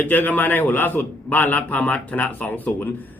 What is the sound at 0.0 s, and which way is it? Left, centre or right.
A man's voice, left.